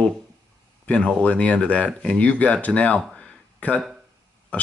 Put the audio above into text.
Pinhole in the end of that, and you've got to now cut a